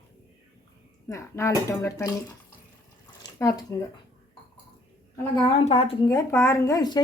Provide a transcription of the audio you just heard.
4 tumbler தண்ணி பார்த்துக்குங்க. நல்லா கவனம் பார்த்துக்குங்க. பாருங்கள்.